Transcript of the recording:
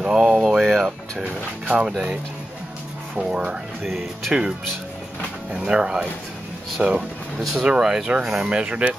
All the way up to accommodate for the tubes and their height. So this is a riser, and I measured it.